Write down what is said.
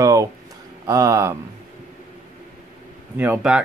So, you know, back